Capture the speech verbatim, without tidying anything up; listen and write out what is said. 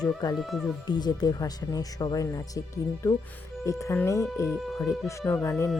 কালী পুজো ডিজেতে ভাসানে সবাই নাচে, কিন্তু এখানে এই হরে কৃষ্ণ গানের।